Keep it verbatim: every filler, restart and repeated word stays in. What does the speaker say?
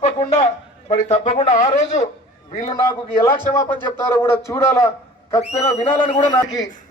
తప్పకుండా మరి తప్పకుండా ఆ రోజు వీళ్ళు నాకు ఎలా క్షమాపణ చెప్తారో కూడా చూడాలా, ఖచ్చితంగా వినాలని కూడా నాకు.